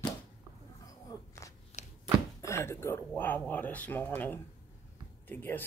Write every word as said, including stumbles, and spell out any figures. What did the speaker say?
I had to go to Wawa this morning to get